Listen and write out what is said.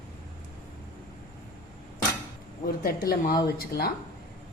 ஒரு தட்டில் மாவு வச்சுக்கலாம்.